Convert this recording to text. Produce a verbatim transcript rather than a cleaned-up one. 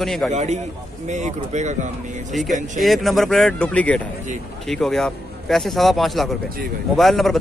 तो नहीं है गाड़ी? गाड़ी में एक रुपए का काम नहीं है। ठीक है, एक number plate duplicate है। जी। ठीक हो गया। पैसे सवा पाँच लाख रुपए। जी भाई। Mobile number.